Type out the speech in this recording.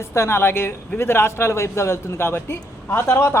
అలాగే వివిధ రాష్ట్రాల వైపుగా వెళ్తుంది కాబట్టి ఆ తర్వాత.